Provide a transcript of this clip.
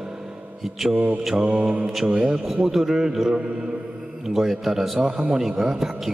이쪽 저음조의 코드를 누르는 거에 따라서 하모니가 바뀌게.